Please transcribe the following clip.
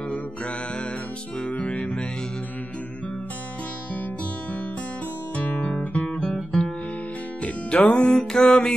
Photographs will remain. It don't come